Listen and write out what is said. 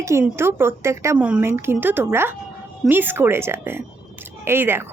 কিন্তু প্রত্যেকটা মুভমেন্ট কিন্তু তোমরা মিস করে যাবে। এই দেখো।